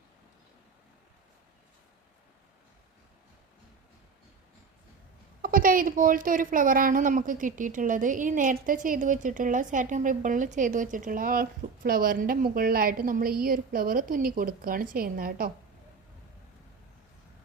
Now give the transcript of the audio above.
അപ്പോൾ ഇതുപോലത്തെ ഒരു ഫ്ലവറാണ് നമുക്ക് കിട്ടിയിട്ടുള്ളത്. ഇനി നേരത്തെ ചെയ്ത് വെച്ചിട്ടുള്ള സാറ്റിൻ റിബണിൽ ചെയ്ത് വെച്ചിട്ടുള്ള ആ ഫ്ലവറിന്റെ മുകളിലായിട്ട് നമ്മൾ ഈ ഒരു ഫ്ലവർ തുന്നി കൊടുക്കുകയാണ് ചെയ്യുന്നത് കേട്ടോ.